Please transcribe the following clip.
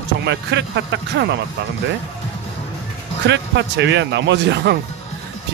정말 크랙팟 딱 하나 남았다. 근데 크랙팟 제외한 나머지랑.